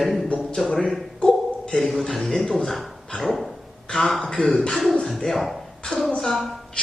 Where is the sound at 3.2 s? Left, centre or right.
Centre.